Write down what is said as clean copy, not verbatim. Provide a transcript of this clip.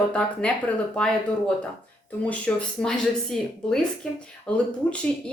Отак не прилипає до рота, тому що майже всі блиски липучі.